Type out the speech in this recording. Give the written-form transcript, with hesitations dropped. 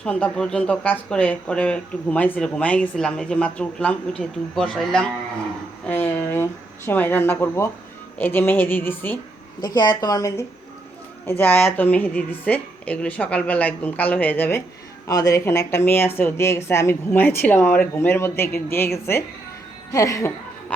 সন্ধ্যা পর্যন্ত কাজ করে পরে একটু ঘুমাই গেছিলাম। এই যে মাত্র উঠলাম, উঠে দুধ বসাইলাম, সেমাই রান্না করব। এই যে মেহেদি দিছি, দেখি আয়া তোমার মেহেদি। এই যে আয়া তো মেহেদি দিছে, এগুলি সকালবেলা একদম কালো হয়ে যাবে। আমাদের এখানে একটা মেয়ে আছে, ও দিয়ে গেছে, আমি ঘুমাইছিলাম, আমার ঘুমের মধ্যে দিয়ে গেছে।